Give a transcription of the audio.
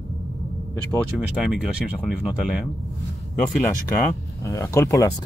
יש פה עוד 72 מגרשים שאנחנו יכולים לבנות עליהם. יופי להשקעה, הכל פה להשכרה.